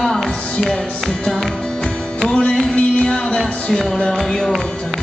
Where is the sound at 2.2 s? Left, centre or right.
Centre.